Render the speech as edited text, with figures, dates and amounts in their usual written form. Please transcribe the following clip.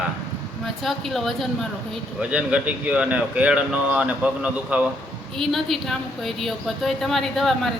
માં 6 કિલો વજન મારો ઘટ્યો. વજન ઘટી ગયો અને કેળનો અને પગનો દુખાવો? એ નથી ઠામુકો રહ્યો, પણ તોય તમારી દવા મારે.